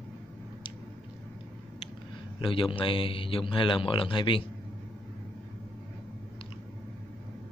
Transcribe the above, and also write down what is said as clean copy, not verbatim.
Liều dùng ngày dùng 2 lần, mỗi lần 2 viên.